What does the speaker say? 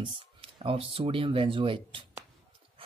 Of sodium benzoate.